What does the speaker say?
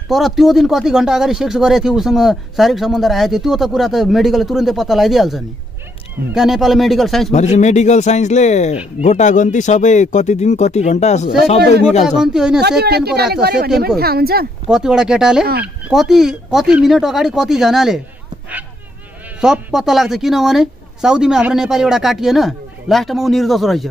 तर त्यो दिन कति घन्टा अगाडि सेक्स गरेको थियो, उसँग शारीरिक सम्बन्ध राखेको थियो, त्यो त कुरा त मेडिकलले तुरन्तै पत्ता लगाइदिइहाल्छ नि। कहाँ नेपाल मेडिकल साइन्स भनेपछि मेडिकल साइन्सले गोटा गन्ती सबै कति दिन कति घन्टा सबै निकाल्छ। गन्ती होइन, सेकेन्डको राख्छ, सेकेन्डको। कतिवटा केटाले कति कति मिनट अगाडि कतिजनाले सब पत्ता लाग्छ। किनभने साउदीमा हाम्रो नेपाली एउटा काटिएन, लास्टमा ऊ निर्दोष रहेछ।